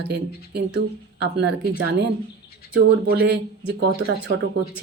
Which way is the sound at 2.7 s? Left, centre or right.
Right.